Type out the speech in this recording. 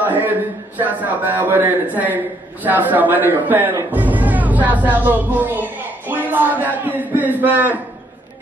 Heavy. Shouts out Bad Weather Entertainment. Shouts out my nigga Phantom. Shouts out Lil Boom. We live out this bitch, man.